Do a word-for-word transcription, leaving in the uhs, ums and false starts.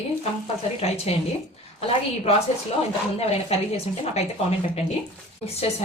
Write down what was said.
Compulsory try చేయండి. అలాగే ఈ ప్రాసెస్లో ఇంతకుముందు ఎవరైనా కర్రీ చేసి ఉంటే నాకైతే కామెంట్ పెట్టండి. మిక్స్ చేశాను.